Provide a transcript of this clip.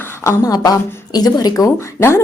ஆமா அப்பா, இது வரைக்கும் நானும்.